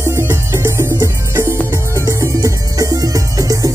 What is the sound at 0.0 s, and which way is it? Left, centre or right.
Music, right.